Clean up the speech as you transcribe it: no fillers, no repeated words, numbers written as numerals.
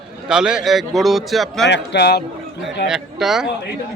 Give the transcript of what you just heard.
তাহলে এক গরু হচ্ছে আপনার একটা, দুটা। একটা।